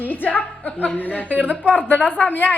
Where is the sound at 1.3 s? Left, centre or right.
Right.